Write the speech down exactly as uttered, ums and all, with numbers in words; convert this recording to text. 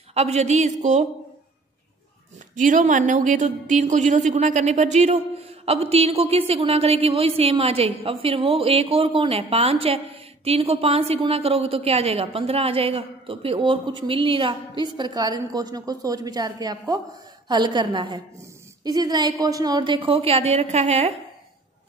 अब यदि इसको जीरो मानोगे तो तीन को जीरो से गुणा करने पर जीरो। अब तीन को किससे गुणा करें कि वही सेम आ जाए। अब फिर वो एक और कौन है, पांच है। तीन को पांच से गुणा करोगे तो क्या आ जाएगा, पंद्रह आ जाएगा। तो फिर और कुछ मिल नहीं रहा। तो इस प्रकार इन क्वेश्चनों को सोच विचार के आपको हल करना है। इसी तरह एक क्वेश्चन और देखो क्या दे रखा है।